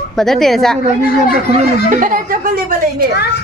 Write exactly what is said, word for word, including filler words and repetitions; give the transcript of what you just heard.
Mother Teresa.